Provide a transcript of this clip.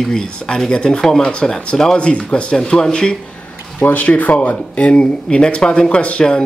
Degrees, and you're getting 4 marks for that. So that was easy. Question 2 and 3 was straightforward. In the next part in question